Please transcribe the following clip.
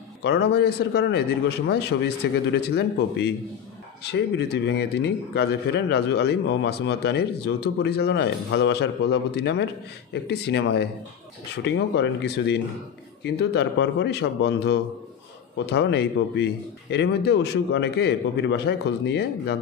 Corona ভাইরাসের কারণে দীর্ঘ সময় শোবিজ থেকে দূরে ছিলেন পপি। সেই বিরতি ভেঙে তিনি কাজে ফেরেন রাজু আলিম ও মাসুমা তানির যৌথ পরিচালনায় ভালোবাসার প্রজাপতি নামের একটি সিনেমায়। শুটিংও করেন কিছুদিন, কিন্তু তার পরপরই সব বন্ধ, কোথাও নেই পপি। এরই মধ্যে উৎসুক অনেকে পপির বাসায় খোঁজ নিয়ে।